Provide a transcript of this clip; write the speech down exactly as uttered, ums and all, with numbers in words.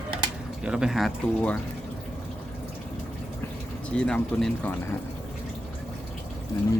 เดี๋ยวเราไปหาตัว ชี้นำตัวเน้นก่อนนะฮะ นี่